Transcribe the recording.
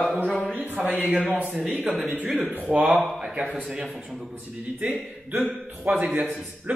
Aujourd'hui, travailler également en série, comme d'habitude, 3 à 4 séries en fonction de vos possibilités, de 3 exercices. Le